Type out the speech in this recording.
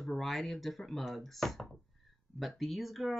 A variety of different mugs, but these girls.